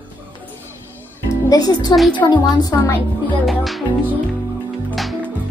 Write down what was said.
This is 2021, so I might be a little cringy.